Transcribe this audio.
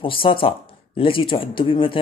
البروستاتا التي تعد.